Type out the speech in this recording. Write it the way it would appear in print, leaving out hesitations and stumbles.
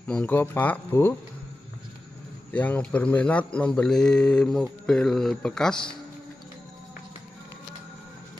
Monggo Pak, Bu, yang berminat membeli mobil bekas.